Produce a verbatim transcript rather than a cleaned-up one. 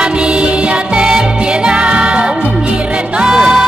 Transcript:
Mía, ten piedad y retorna.